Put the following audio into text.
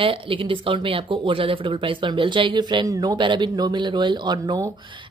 लेकिन डिस्काउंट में आपको और ज्यादा अफोर्डेबल प्राइस पर मिल जाएगी friend. No paraben, no mineral oil और नो।